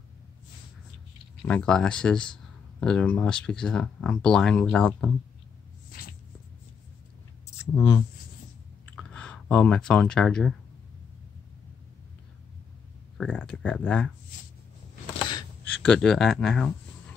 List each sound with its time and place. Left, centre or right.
1.5 s speech: centre
7.5 s speech: centre
13.2 s speech: centre
15.1 s a sound: centre
15.8 s speech: centre